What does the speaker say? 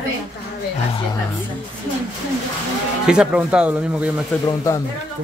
Sí se ha preguntado lo mismo que yo me estoy preguntando.